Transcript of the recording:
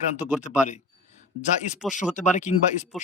আক্রান্ত করতে পারে, যা স্পর্শ হতে পারে কিংবা স্পর্শ।